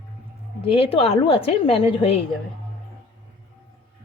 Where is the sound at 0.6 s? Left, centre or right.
Left.